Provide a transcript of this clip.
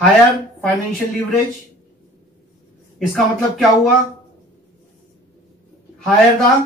Higher financial leverage, इसका मतलब क्या हुआ? Higher the